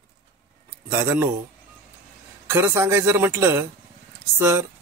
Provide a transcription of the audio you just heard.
दादांनो, खरं सांगायचं जर म्हटलं सर.